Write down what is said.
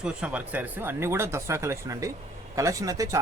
వచ్చిన వర్క్ శారీస్ అన్ని కూడా దసరా కలెక్షన్ అండి. కలెక్షన్ అయితే చాలా.